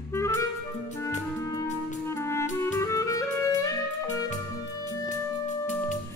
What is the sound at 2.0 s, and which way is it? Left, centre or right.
Music, centre.